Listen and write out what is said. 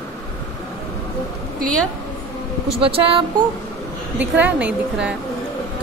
Clear? कुछ बचा है आपको? दिख रहा है? नहीं दिख रहा है।